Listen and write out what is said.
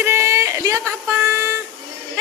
Lihat apa?